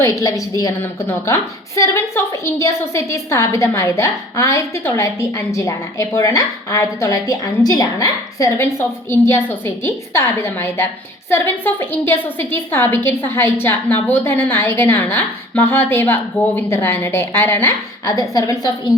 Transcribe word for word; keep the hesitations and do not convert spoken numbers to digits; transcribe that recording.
ആയിട്ടുള്ള വിശദീകരണം നമുക്ക് നോക്കാം. Servants of India society സ്ഥാപിതമായത് ആയിരത്തി തൊള്ളായിരത്തി അഞ്ചിലാണ്. എപ്പോഴാണ്? ആയിരത്തി തൊള്ളായിരത്തി അഞ്ചിലാണ് servants of India society സ്ഥാപിതമായത്. Servants of India society സ്ഥാപിക്കാൻ സഹായിച്ച നവോത്ഥാന നായകനാണ് മഹാദേവ ഗോവിന്ദ് റാനഡെ. ആരാണ് അത്? Servants of.